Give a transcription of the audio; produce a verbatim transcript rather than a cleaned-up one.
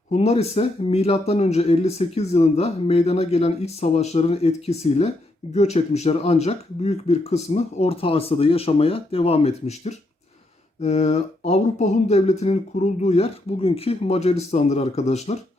Hunlar ise milattan önce elli sekiz yılında meydana gelen iç savaşların etkisiyle göç etmişler ancak büyük bir kısmı Orta Asya'da yaşamaya devam etmiştir. Ee, Avrupa Hun Devleti'nin kurulduğu yer bugünkü Macaristan'dır arkadaşlar.